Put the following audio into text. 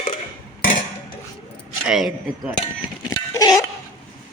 ఇదిగోండి.